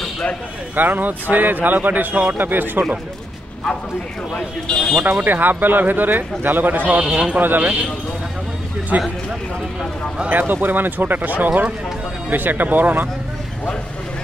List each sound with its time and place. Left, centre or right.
0.7 s speech: right
4.6 s speech: left
5.1 s speech: right
6.8 s speech: right
7.3 s speech: right
8.9 s speech: right
10.3 s speech: right